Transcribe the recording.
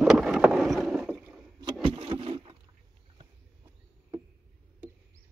(no speech)